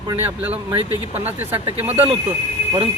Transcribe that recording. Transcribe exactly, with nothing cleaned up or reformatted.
आपल्याला माहिती आहे की पन्नास ते साठ टक्के मतदान होतं, परंतु.